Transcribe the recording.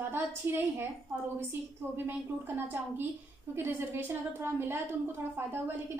ज़्यादा अच्छी नहीं है और ओबीसी को भी मैं इंक्लूड करना चाहूँगी क्योंकि रिजर्वेशन अगर थोड़ा मिला है तो उनको थोड़ा फ़ायदा हुआ है, लेकिन।